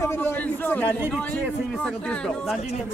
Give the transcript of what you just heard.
Na lini qetë se jemi sekondist bro. Na lini.